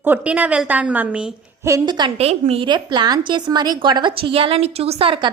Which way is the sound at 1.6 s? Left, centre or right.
Right.